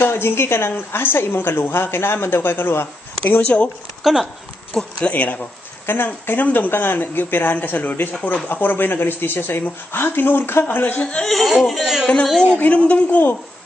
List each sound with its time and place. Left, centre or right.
0.0 s a woman's voice: left
3.3 s speech: left
4.0 s speech: centre
4.7 s speech: centre
5.1 s speech: left
5.9 s speech: left
6.7 s speech: left
8.5 s a woman's voice: left
11.1 s speech: centre
12.7 s a woman's voice: left